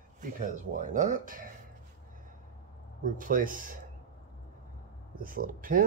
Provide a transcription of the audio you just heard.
Because why not? Replace this little pin.